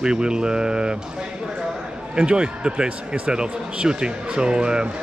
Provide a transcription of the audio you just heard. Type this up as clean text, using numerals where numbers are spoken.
We will enjoy the place instead of shooting. So.